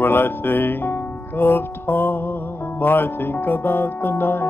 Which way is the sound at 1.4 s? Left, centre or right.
Left.